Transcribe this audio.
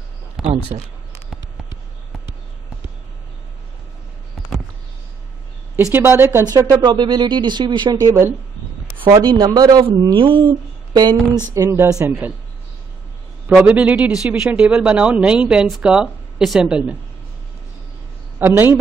Answer. इसके बाद है construct a probability distribution table for the number of new pens in the sample. Probability distribution table बनाओ नई pens का इस सैंपल में। अब नई